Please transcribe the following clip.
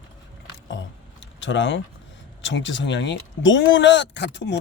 저랑 정치 성향이 너무나 같음으로.